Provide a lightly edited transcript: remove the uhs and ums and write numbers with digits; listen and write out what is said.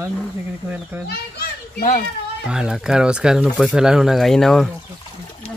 Para la cara, Oscar, no puedes pelar una gallina vos.